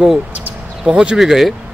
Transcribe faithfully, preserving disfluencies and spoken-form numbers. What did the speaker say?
को पहुंच भी गए।